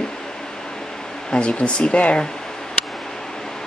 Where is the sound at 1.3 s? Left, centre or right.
Left.